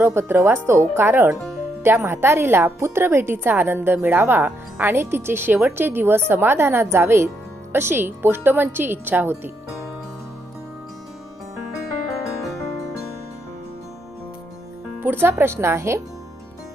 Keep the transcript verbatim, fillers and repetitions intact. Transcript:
पत्र वाचतो, कारण त्या म्हातारीला पुत्रभेटीचा आनंद मिळावा आणि तिचे शेवटचे दिवस समाधानात जावेत अशी पोस्टमनची इच्छा होती. पुढचा प्रश्न आहे.